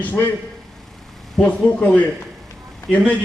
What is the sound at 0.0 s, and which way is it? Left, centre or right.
Speech, left.